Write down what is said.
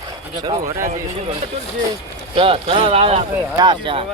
શરૂ હરાજી. 4 4.